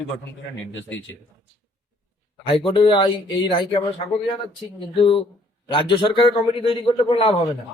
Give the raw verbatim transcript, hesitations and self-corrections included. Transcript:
গঠন করার নির্দেশ দিয়েছে। হাইকোর্টের এই রায়কে আমরা স্বাগত জানাচ্ছি, কিন্তু রাজ্য সরকারের কমিটি তৈরি করলে কোনো লাভ হবে না।